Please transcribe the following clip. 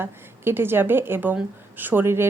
কেটে যাবে এবং শরীরের।